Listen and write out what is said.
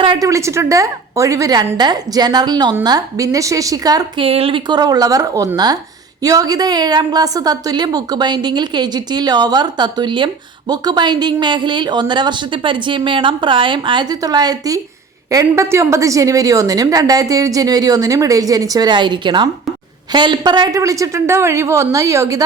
ആയിട്ട് വിളിച്ചിട്ടുണ്ട്. ഒഴിവ് 2, ജനറലിന് 1, ഭിന്നശേഷിക്കാർ കേൾവിക്കുറവുള്ളവർ 1. യോഗ്യത ഏഴാം class തത്തുല്യം, book ബൈൻഡിങ്ങിൽ KGT lower തത്തുല്യം, book binding മേഖലയിൽ 1.5 വർഷത്തെ പരിചയം വേണം. പ്രായം 1989 ജനുവരി 1-നും 2007 ജനുവരി 1-നും ഇടയിൽ ജനിച്ചവരായിരിക്കണം. ഹെൽപ്പറായിട്ട് വിളിച്ചിട്ടുണ്ട്. ഒഴിവ് 1, യോഗ്യത.